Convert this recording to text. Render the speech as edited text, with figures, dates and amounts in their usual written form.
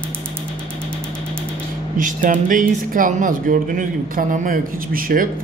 İşlemde iz kalmaz. Gördüğünüz gibi kanama yok, hiçbir şey yok.